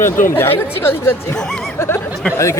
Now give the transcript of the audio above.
좀 양. 이거 찍어, 이거 찍어. 아니.